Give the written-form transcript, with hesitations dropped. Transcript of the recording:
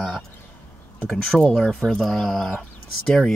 controller for the stereo.